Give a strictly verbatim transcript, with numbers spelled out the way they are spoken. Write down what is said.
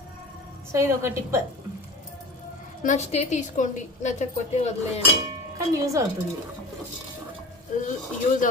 So ఇది ఒక tip. నచ్చితే తీసుకోండి, నచ్చకపోతే వదిలేయండి. కానీ యూజ్ అవుతుంది. యూజ్.